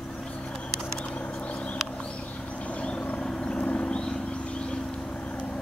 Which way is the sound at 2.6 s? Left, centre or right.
Left.